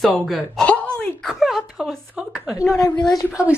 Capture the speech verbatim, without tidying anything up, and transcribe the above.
So good. Holy crap, that was so good. You know what, I realized you probably